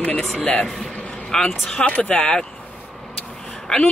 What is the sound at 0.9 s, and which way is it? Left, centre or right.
Vehicle, left.